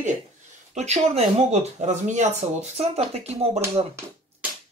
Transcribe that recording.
То черные могут разменяться вот в центр таким образом.